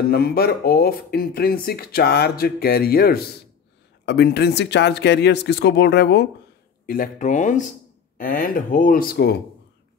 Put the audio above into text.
Number of intrinsic charge carriers. अब intrinsic charge carriers किसको बोल रहा है वो? Electrons and holes को।